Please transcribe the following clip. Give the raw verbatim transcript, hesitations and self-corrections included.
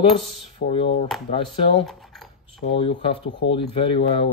For your dry cell, so you have to hold it very well.